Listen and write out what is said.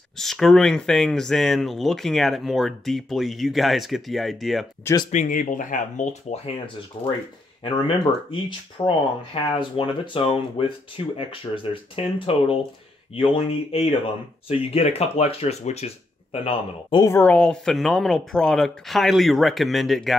Screwing things in, looking at it more deeply, you guys get the idea. Just being able to have multiple hands is great. And remember, each prong has one of its own with 2 extras. There's 10 total. You only need 8 of them. So you get a couple extras, which is phenomenal. Overall, phenomenal product. Highly recommend it, guys.